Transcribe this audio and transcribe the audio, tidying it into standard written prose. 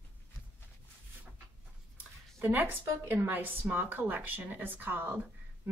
The next book in my small collection is called